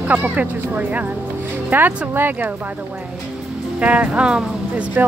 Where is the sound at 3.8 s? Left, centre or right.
Centre.